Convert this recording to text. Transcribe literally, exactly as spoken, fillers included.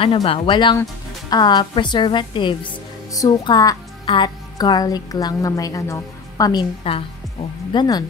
Ano ba? Walang uh, preservatives. Suka at garlic lang na may ano, paminta. Oh, ganun.